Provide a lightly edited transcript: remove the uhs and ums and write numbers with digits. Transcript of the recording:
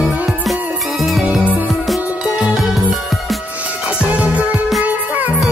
It's been 7 weeks and 3 days. I should've called you.